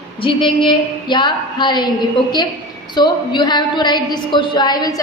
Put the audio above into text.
जीतेंगे या हारेंगे। Okay, so you have to write this question. I will.